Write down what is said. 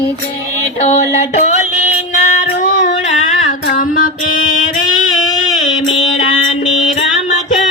ઢોલ ઢોલી ના રૂડા ગમકે રે, મેળાની રામ.